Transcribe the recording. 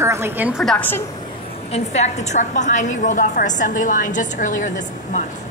Currently in production. In fact, the truck behind me rolled off our assembly line just earlier this month.